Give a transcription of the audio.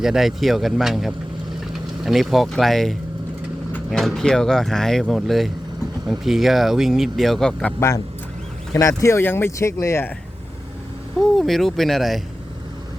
จะได้เที่ยวกันบ้างครับ อันนี้พอไกล งานเที่ยวก็หายหมดเลย บางทีก็วิ่งนิดเดียวก็กลับบ้าน ขนาดเที่ยวยังไม่เช็คเลยอ่ะ ไม่รู้เป็นอะไร